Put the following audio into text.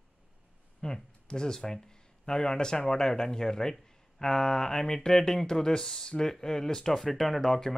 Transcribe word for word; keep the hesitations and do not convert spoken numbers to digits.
Hmm, this is fine. Now you understand what I have done here, right? Uh, I'm iterating through this li- uh, list of returned documents.